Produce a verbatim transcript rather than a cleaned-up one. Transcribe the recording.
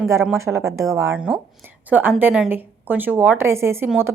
గరం మసాలా పెద్దగా వాడను. సో అంతేనండి, కొంచెం వాటర్ వేసేసి మూత.